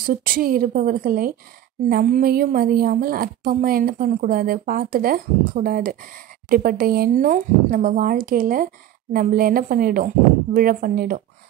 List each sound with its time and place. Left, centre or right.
0.0 s a woman's voice: right